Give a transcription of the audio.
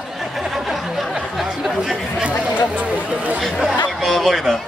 Tak mała wojna.